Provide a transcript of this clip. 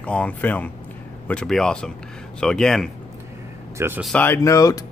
On film, which will be awesome. So again, just a side note.